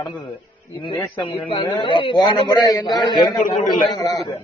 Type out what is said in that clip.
நடந்தது. இந்த தேசம் போன முறை எங்க இல்ல.